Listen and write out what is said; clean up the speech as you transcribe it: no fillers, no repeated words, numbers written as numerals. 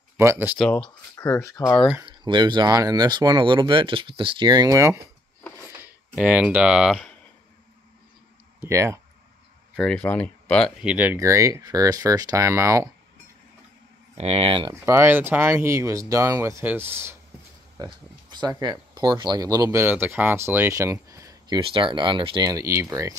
But the still cursed car lives on in this one a little bit, just with the steering wheel. And yeah, pretty funny. But he did great for his first time out. And by the time he was done with his second portion, like a little bit of the Constellation, he was starting to understand the e-brake.